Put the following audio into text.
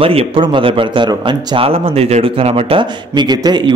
మరి ఎప్పుడు మొదలు పెడతారు అని చాలా మంది అయితే అడుగుతున్నారన్నమాట. మీకైతే ఈ